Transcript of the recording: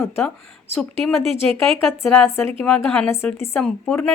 होतं. सुकटीमध्ये जे काही कचरा असेल किंवा घाण असेल ती संपूर्ण.